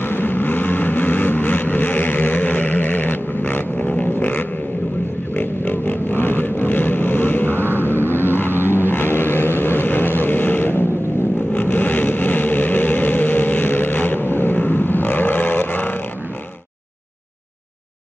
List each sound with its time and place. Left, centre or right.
0.0 s vehicle: left